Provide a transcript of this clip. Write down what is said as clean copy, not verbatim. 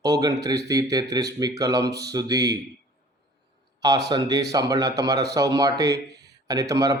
29થી 33મી કલમ સુધી. આ સંદેશ સાંભળનાર તમારા સૌ માટે અને તમારા.